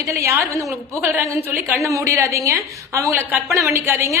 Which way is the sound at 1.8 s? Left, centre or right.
Right.